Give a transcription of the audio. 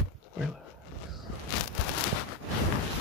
Relax.